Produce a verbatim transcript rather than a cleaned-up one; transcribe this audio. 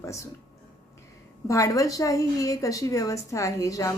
पासून. भांडवलशाही ही एक अशी व्यवस्था आहे ज्या.